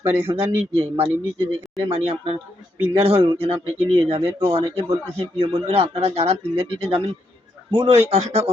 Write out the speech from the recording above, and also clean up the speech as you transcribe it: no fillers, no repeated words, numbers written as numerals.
মানে সোজা নিচে, মানে নিচে যেখানে মানে আপনার ফিঙ্গার হয় ওখানে আপনাকে নিয়ে যাবে। তো অনেকে বলতেছে প্রিয় বন্ধুরা, আপনারা যারা ফিঙ্গার দিতে যাবেন ভুল ওই কাজটা।